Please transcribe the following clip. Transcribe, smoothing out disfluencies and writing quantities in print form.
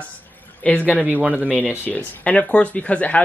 is going to be one of the main issues. And of course, because it has